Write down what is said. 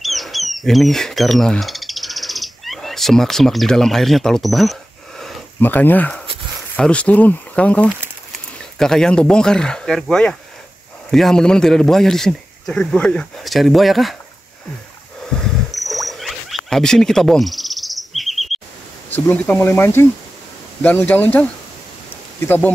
Ini karena semak-semak di dalam airnya terlalu tebal, makanya harus turun, kawan-kawan. Kakak Yanto bongkar. Cari buaya. Ya, mudah-mudahan tidak ada buaya di sini. Cari buaya. Cari buaya kah? Habis ini kita bom. Sebelum kita mulai mancing dan luncal-luncal, kita bom.